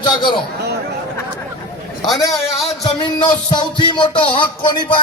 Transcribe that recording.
કરો. અને આ જમીનનો સૌથી મોટો હક કોની પાસે?